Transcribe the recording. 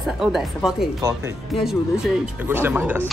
Ou dessa? Volta aí. Coloca aí. Me ajuda, gente. Eu gostei mais dessa.